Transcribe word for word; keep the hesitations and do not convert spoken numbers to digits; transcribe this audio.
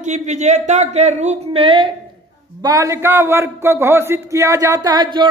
की विजेता के रूप में बालिका वर्ग को घोषित किया जाता है। जो।